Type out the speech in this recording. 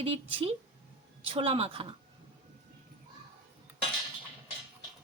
দিচ্ছি ছোলা মাখা।